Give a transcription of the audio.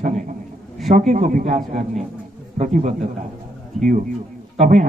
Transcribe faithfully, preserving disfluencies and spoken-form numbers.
सकेको विकास गर्ने प्रतिबद्धता थियो। तपाईँ।